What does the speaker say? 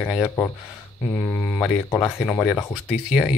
Engañar por María Colágeno, María la Justicia y